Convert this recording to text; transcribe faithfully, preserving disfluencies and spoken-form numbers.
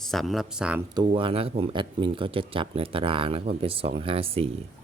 สำหรับ สาม ตัวนะครับผมแอดมินก็จะจับในตารางนะครับผมเป็น สอง ห้า สี่